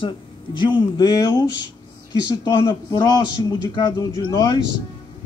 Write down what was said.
De um Deus que se torna próximo de cada um de nós.